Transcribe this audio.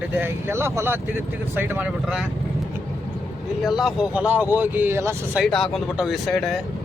ಇದೆ. ಇಲ್ಲೆಲ್ಲ ಹೊಲ ತೆಗೆದು ತೆಗೆದು ಸೈಡ್ ಮಾಡಿಬಿಟ್ರೆ. ಇಲ್ಲೆಲ್ಲ ಹೊಲ ಹೋಗಿ ಎಲ್ಲ ಸೈಡ್ ಹಾಕೊಂಡ್ಬಿಟ್ಟವು ಈ ಸೈಡ್.